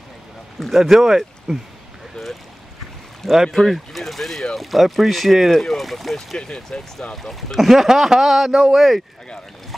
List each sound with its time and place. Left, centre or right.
0.6 s speech: centre
2.2 s boat: centre
3.4 s speech: centre
6.1 s speech: centre
7.2 s speech: centre